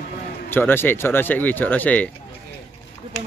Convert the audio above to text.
Jok resik kuwi, jok resik.